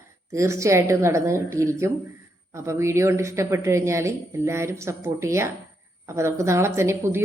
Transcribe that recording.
തീർച്ചയായിട്ടും നടന്ന് കിട്ടിയിരിക്കും. അപ്പോൾ വീഡിയോ കൊണ്ട് ഇഷ്ടപ്പെട്ട് കഴിഞ്ഞാൽ എല്ലാവരും സപ്പോർട്ട് ചെയ്യുക. അപ്പോൾ നമുക്ക് നാളെ തന്നെ പുതിയ.